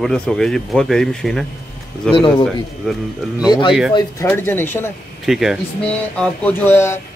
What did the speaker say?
जबरदस्त हो गया जी, बहुत प्यारी मशीन है, जबरदस्त है। Lenovo की है। i5 third generation है। ठीक है। इसमें आपको जो है।